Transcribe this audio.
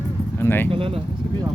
ทางไหน นั่นน่ะพี่